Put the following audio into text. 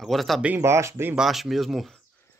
Agora tá bem baixo, bem baixo mesmo.